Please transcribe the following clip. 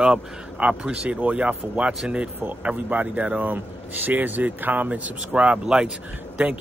Up. I appreciate all y'all for watching it, for everybody that shares it, comments, subscribe, likes. Thank